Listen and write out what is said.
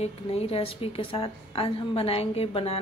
एक नई रेसिपी के साथ। आज हम बनाएंगे बनाना।